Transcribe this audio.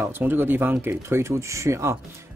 从这个地方给推出去啊。